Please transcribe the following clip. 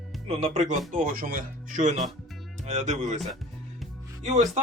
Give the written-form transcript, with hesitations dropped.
Ну, наприклад, того, що ми щойно дивилися. І ось так.